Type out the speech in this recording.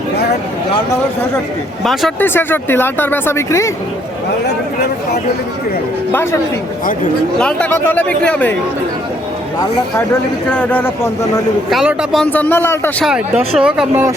লালটা হলো 66। 62, 66। লালটার বেচা বিক্রি? লালটা বিক্রি হবে 60 হলে বিক্রি হবে। 62। লালটা কত হলে বিক্রি হবে? লালটা 60 হলে বিক্রি হবে, এটা হলো 55 হলে বিক্রি। কালোটা 55, লালটা 60। দর্শক আপনারা।